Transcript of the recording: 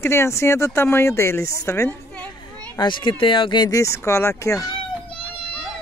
Criancinha do tamanho deles, tá vendo? Acho que tem alguém de escola aqui, ó.